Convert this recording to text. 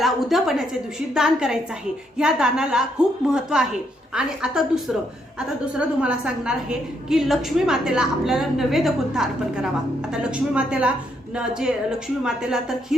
उद्यापनाच्या दिवशी दान करायचं आहे. या दानाला खूप महत्त्व आहे. आणि आता दुसरं तुम्हाला सांगणार आहे की लक्ष्मी मातेला आपल्याला नैवेद्य कोणता अर्पण करावा. आता लक्ष्मी मातेला तर खीर.